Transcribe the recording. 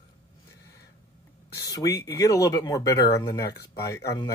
Sweet. You get a little bit more bitter on the next bite, on the